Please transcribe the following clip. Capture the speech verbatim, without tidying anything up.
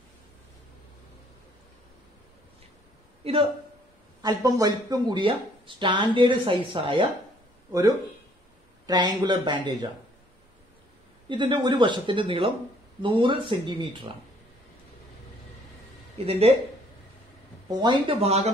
ഇത് അല്പം വലിപ്പം കൂടിയ സ്റ്റാൻഡേർഡ് സൈസായ ഒരു ട്രയാങ്കുലർ ബാൻഡേജാണ്. ഇതിന്റെ ഒരു വശത്തിന്റെ നീളം നൂറ് സെന്റിമീറ്റർ ആണ്. ഇതിന്റെ പോയിന്റ് ഭാഗം.